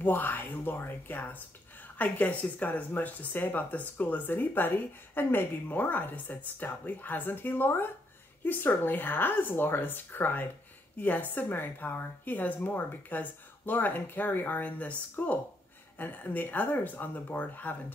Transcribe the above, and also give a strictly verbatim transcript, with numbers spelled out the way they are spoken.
Why, Laura gasped. I guess he's got as much to say about this school as anybody, and maybe more, Ida said stoutly. Hasn't he, Laura? He certainly has, Laura cried. Yes, said Mary Power. He has more because Laura and Carrie are in this school, and, and the others on the board haven't.